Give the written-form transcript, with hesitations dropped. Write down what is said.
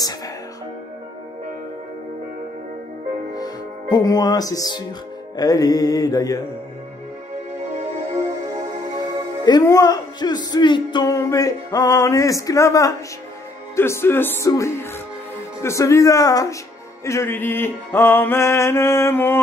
Saveur. Pour moi, c'est sûr, elle est d'ailleurs. Et moi, je suis tombé en esclavage de ce sourire, de ce visage. Et je lui dis, emmène-moi.